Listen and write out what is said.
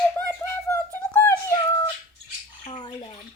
Ben telefonculuk oynuyorum. Halen.